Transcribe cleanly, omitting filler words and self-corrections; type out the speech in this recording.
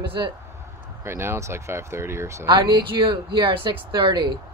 Is it? Right now it's like 5:30 or so. I need you here at 6:30.